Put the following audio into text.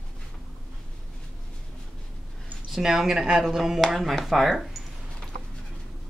So now I'm going to add a little more in my fire.